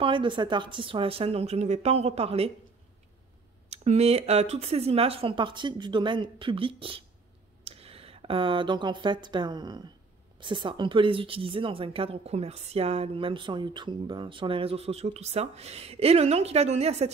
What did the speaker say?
Parlé de cet artiste sur la chaîne, donc je ne vais pas en reparler. Mais toutes ces images font partie du domaine public. Donc en fait, ben, c'est ça, on peut les utiliser dans un cadre commercial ou même sur YouTube, hein, sur les réseaux sociaux, tout ça. Et le nom qu'il a donné à cette